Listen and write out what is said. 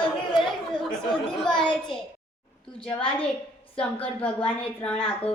શોધી પાડે છે. તું જવા દે. શંકર ભગવાને ત્રણ આંખો.